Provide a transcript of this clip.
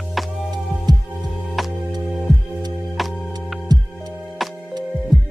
(no speech)